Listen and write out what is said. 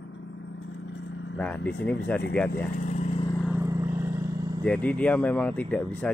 Nah, di sini bisa dilihat ya. Jadi dia memang tidak bisa